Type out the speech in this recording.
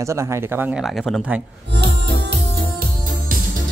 Rất là hay để các bác nghe lại cái phần âm thanh.